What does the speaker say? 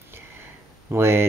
Weic.